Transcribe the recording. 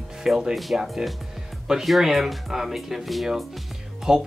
Failed it, gapped it. But here I am making a video.